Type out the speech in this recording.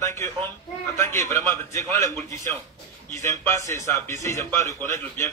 Tant qu'homme, en tant que vraiment, dire qu'on a les politiciens, ils n'aiment pas ça baisser, ils n'aiment pas reconnaître le bien.